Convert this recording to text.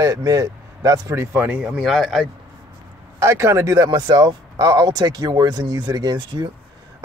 Admit that's pretty funny. I mean, I kind of do that myself. I'll take your words and use it against you.